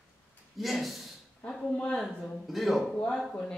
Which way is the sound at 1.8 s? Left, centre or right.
Centre.